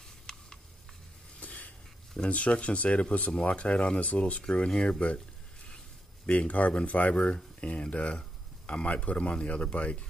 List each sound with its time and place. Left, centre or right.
0.3 s tick-tock: centre
1.4 s a sound: left
2.2 s speech: left
6.2 s speech: left